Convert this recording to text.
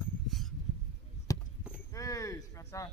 Hey, Spectre.